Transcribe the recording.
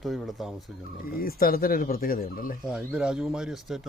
ഇവിടെ താമസിക്കുന്നുണ്ട്. ഈ സ്ഥലത്തിനൊരു പ്രത്യേകതയുണ്ടല്ലേ? ഇത് രാജകുമാരി എസ്റ്റേറ്റ്.